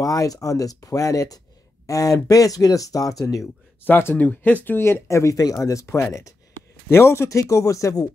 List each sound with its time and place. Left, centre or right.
0.0 s speech: left
3.8 s speech: left